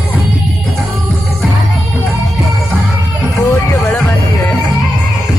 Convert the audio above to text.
और ये बड़ा बांधी है।